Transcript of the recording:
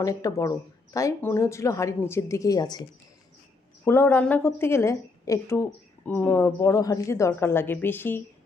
অনেকটা বড়, তাই মনে হচ্ছিলো হাঁড়ির নিচের দিকেই আছে। পোলাও রান্না করতে গেলে একটু বড় হাঁড়িরই দরকার লাগে, বেশি।